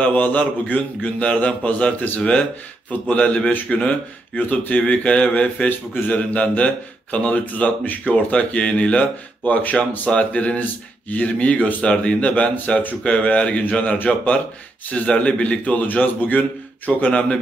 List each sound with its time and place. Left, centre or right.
0.0 s a man's voice: left
10.6 s speech: left
11.2 s speech: left
11.8 s a man's voice: left
15.6 s speech: left